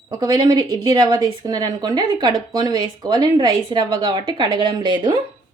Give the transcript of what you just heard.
ఒకవేళ మీరు ఇడ్లీ రవ్వ తీసుకున్నారనుకోండి, అది కడుక్కొని వేసుకోవాలి. నేను రైస్ రవ్వ కాబట్టి కడగడం లేదు.